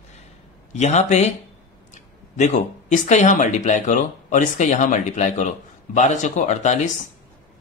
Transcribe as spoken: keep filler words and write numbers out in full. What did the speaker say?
यहां पे देखो, इसका यहां मल्टीप्लाई करो और इसका यहां मल्टीप्लाई करो, बारह चौको अड़तालीस।